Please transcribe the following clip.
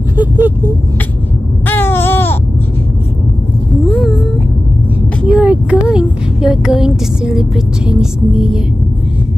You're going to celebrate Chinese New Year.